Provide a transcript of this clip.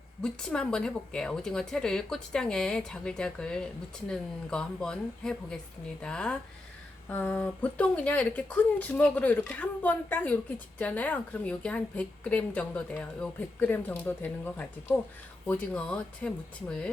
무침 한번 해볼게요. 오징어 채를 고추장에 자글자글 무치는 거 한번 해보겠습니다. 보통 그냥 이렇게 큰 주먹으로 이렇게 한번 딱 이렇게 집잖아요. 그럼 여기 한 100g 정도 돼요. 요 100g 정도 되는 거 가지고 오징어 채 무침을.